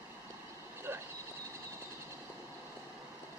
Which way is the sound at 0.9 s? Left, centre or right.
Right.